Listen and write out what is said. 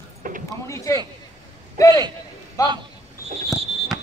Vamos, Nietzsche. Dele, vamos.